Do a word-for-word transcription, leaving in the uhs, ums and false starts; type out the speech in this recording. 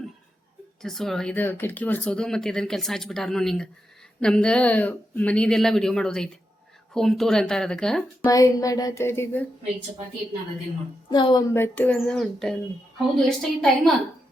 So ಇದು ಕಿಟಕಿ ಒರೆಸೋದು ಮತ್ತು ಇದನ್ನ ಕೆಲಸ ಹಚ್ಬಿಟ್ಟಾರ ನೋಡಿ ನಿಂಗೆ. ನಮ್ದು ಮನಿದೆಲ್ಲ ವಿಡಿಯೋ ಮಾಡೋದೈತಿ, ಹೋಮ್ ಟೂರ್ ಅಂತಾರ ಅದಕ್ಕೆ. ಏನ್ ಮಾಡತ್ತಾರ ಈಗ? ಈಗ ಚಪಾತಿ ಹಿಟ್ಟು ನಾದದೇನು ನೋಡಿ. ನಾವು ಒಂಬತ್ತು ಬಂದ ಹೊಂಟೇನು. ಹೌದು, ಎಷ್ಟಾಗಿ ಟೈಮ?